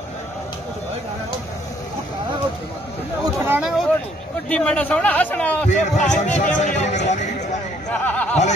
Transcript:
اٹھ رانا، اٹھ۔ اٹھی میرا سوہنا ہسنا۔ پیر فیصل شاہ صاحب دی مہربانی۔